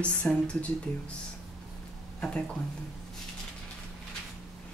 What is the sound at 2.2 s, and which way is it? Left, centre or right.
Speech, centre.